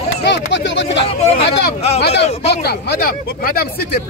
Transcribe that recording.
Non, botika, botika. Madame, madame, boka, madame, madame, s'il te plaît.